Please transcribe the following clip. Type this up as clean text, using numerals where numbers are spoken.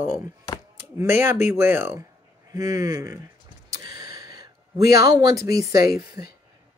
May I be well. We all want to be safe.